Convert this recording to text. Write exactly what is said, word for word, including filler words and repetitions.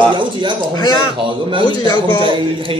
好似有一個控制台咁樣，好似有個控制器。